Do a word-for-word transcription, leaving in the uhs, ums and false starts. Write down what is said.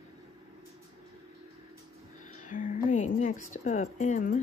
All right, next up, M.